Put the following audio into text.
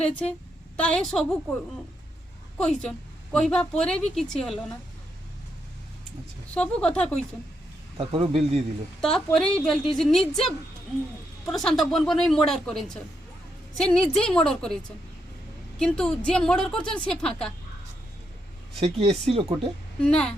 করেছে, তাই ସବୁ କହିଛନ୍। କହିବା ପରେ ବି କିଛି হলো না। ସବୁ କଥା କହିଛନ୍। তারপরেও বেল দিয়ে দিল। তারপরেই বেল দিয়েছে। নিজে প্রশান্ত বনবনই মর্ডার করেছেন, সে নিজেই মর্ডার করেছেন, কিন্তু যে মর্ডার করছেন সে ফাঁকা। সে কি এসেছিল কোর্টে? না।